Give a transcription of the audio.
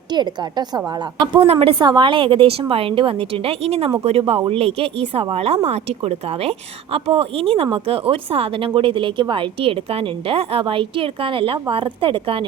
വഴറ്റിയെടുക്കാം കേട്ടോ സവാള. അപ്പോൾ നമ്മുടെ സവാള ഏകദേശം വഴണ്ട് വന്നിട്ടുണ്ട്. ഇനി നമുക്കൊരു ബൗളിലേക്ക് ഈ സവാള മാറ്റി കൊടുക്കാവേ. അപ്പോൾ ഇനി നമുക്ക് ഒരു സാധനം കൂടി ഇതിലേക്ക് വഴറ്റിയെടുക്കാനുണ്ട്. വഴറ്റിയെടുക്കാനല്ല, വറുത്തെടുക്കാനുണ്ട്.